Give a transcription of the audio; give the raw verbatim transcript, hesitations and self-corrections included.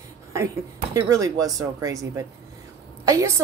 I mean, it really was so crazy, but I used to